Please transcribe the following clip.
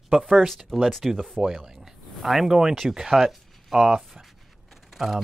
But first, let's do the foiling. I'm going to cut off